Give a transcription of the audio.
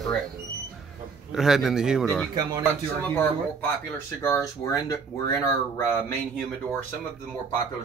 Correct. They're heading in the humidor. Then you come on into some of our more popular cigars. We're in our main humidor. Some of the more popular